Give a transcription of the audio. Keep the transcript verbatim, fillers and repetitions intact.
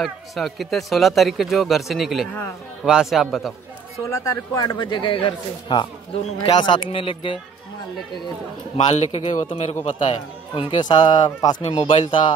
कितने सोलह तारीख के जो घर से निकले, हाँ। वहाँ से आप बताओ। सोलह तारीख को आठ बजे गए घर से। हाँ। दोनों भाई। क्या साथ में लेके गए? माल लेके गए थे। माल लेके गए, वो तो मेरे को पता है। उनके साथ पास में मोबाइल था।